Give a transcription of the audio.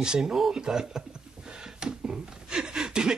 Se nota. Tiene